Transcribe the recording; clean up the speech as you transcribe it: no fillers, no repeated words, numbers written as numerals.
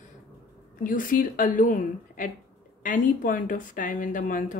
You feel alone at any point of time in the month.